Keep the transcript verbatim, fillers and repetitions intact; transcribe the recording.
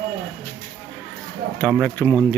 তো আমরা একটু মন্দির।